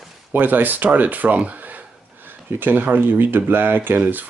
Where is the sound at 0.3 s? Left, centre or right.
Right.